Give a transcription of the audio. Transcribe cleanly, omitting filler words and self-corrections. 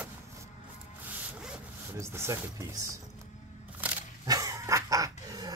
What is the second piece?